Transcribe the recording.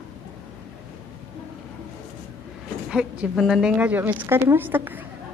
はい、自分の年賀状見つかりましたか？